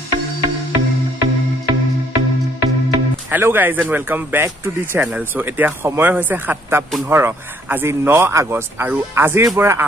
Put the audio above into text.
Hello guys and welcome back to the channel. So এতিয়া সময় হৈছে 7:15, আজি 9 আগষ্ট আৰু আজিৰ পৰা।